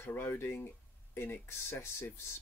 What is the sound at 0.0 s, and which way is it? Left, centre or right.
Speech, left.